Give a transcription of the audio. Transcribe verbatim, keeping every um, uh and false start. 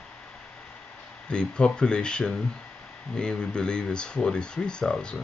The population mean, we believe, is forty-three thousand.